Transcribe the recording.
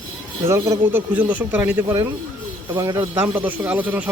Result করা কবুতর খুঁজেন দর্শক, তারা নিতে পারেন। এবং এটার দামটা দর্শক আলোচনা।